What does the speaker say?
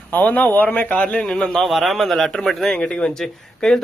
அவன் தான் ஓரமே கார்லயே நின்னுந்தான், வராம அந்த லெட்டர் மட்டும் தான் எங்கிட்ட வந்துச்சு. கையெழுத்து.